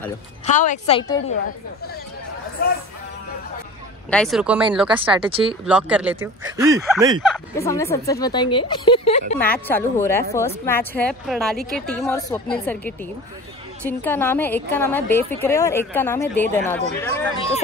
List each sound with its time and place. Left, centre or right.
0.5 s a woman's voice: centre
2.6 s speech: left
4.1 s a woman's voice: centre
4.8 s speech: centre
7.2 s a woman's voice: centre
9.4 s a woman's voice: centre